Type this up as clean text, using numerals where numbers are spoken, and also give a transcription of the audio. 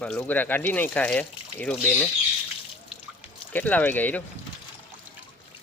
લુગરા કાઢી નાખ્યા છે હીરુબેને. કેટલા વાગ્યા હીરુ?